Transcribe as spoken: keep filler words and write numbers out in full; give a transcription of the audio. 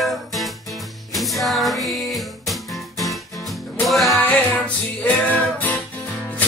It's not real. And what I am to you.